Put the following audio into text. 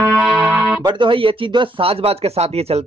But जो है ये चीज जो है साज बाज के साथ ये चलता।